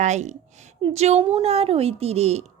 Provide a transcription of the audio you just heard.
যমুনার ওই তীরে।